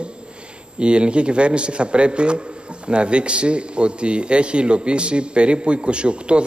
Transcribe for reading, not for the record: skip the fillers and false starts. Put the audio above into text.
Η ελληνική κυβέρνηση θα πρέπει να δείξει ότι έχει υλοποιήσει περίπου 28